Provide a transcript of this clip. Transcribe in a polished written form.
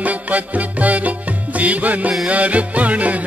पथ पर जीवन अर्पण।